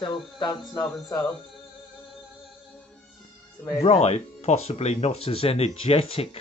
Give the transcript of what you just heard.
Still dancing of himself. It's amazing. Right, possibly not as energetic.